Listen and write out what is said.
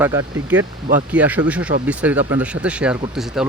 টাকার টিকিট বা কি আসে বিষয় সব বিস্তারিত আপনাদের সাথে শেয়ার করতেছি। তাহলে।